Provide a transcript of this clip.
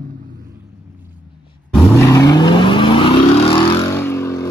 (no speech)